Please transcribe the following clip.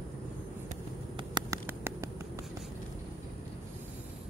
(no speech)